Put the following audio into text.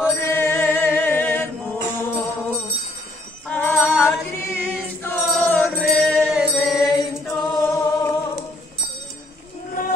Adoremos a Cristo Redentor.